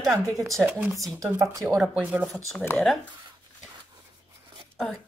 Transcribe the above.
Anche che c'è un sito, infatti ora poi ve lo faccio vedere.